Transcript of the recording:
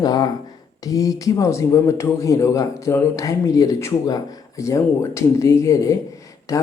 ကဒီကစ်ဘောက်စင်ပွဲမထိုးခင်တော့ကကျွန်တော်တို့ထိုင်းမီဒီယာတချို့ကအရန်ကိုအထင်သေးခဲ့တယ်။ ဒါ